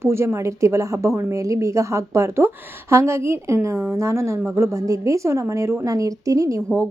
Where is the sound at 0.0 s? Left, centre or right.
Right.